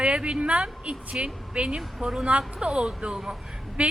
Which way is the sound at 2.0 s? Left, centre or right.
Centre.